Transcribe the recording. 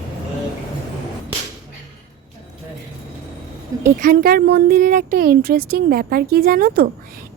এখানকার মন্দিরের একটা ইন্টারেস্টিং ব্যাপার কি জানো তো?